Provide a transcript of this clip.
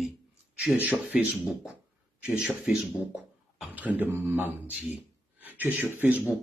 Tu es sur Facebook. Tu es sur Facebook en train de mendier. Tu es sur Facebook.